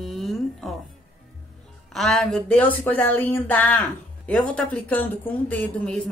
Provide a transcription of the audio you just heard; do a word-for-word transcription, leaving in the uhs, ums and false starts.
Ó. Ai, meu Deus, que coisa linda! Eu vou tá aplicando com o dedo mesmo.